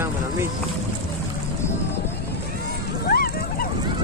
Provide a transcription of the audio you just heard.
Malamig.